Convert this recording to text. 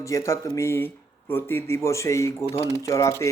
যেতা তুমি প্রতি দিবসেই গোধন চড়াতে।